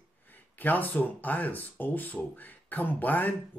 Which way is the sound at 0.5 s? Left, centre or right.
Left.